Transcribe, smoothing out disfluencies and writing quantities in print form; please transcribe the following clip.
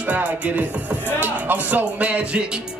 I get it. I'm so magic.